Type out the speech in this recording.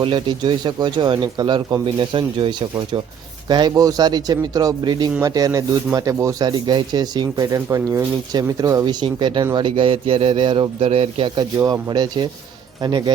Quality જોઈ શકો છો અને કલર કોમ્બિનેશન જોઈ શકો છો. ગાય બહુ સારી છે મિત્રો, બ્રીડિંગ માટે અને દૂધ માટે બહુ સારી ગાય છે. સિંગ પેટર્ન પણ યુનિક છે મિત્રો. આવી સિંગ પેટર્નવાળી ગાય અત્યારે rare of the rare ક્યાંક જ જોવા મળે છે અને ગાય.